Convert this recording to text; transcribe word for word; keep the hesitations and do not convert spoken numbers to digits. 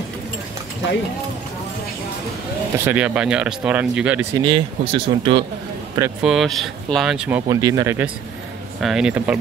Tersedia banyak restoran juga di sini khusus untuk breakfast, lunch maupun dinner ya guys. Nah, ini tempat.